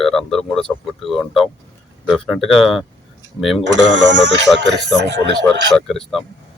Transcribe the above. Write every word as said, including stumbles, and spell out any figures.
గారు అందరం కూడా సపోర్టివ్గా ఉంటాం. డెఫినెట్గా మేము కూడా law and order సహకరిస్తాము, police వారికి సహకరిస్తాము.